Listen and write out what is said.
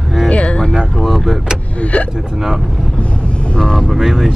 And my neck a little bit, maybe tensing up. But mainly.